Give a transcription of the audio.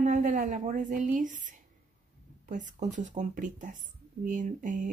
Canal de las labores de Liz, pues con sus compritas. Bien.